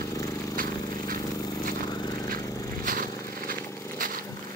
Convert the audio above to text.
(no speech)